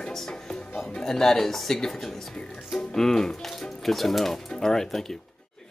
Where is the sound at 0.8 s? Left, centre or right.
Centre.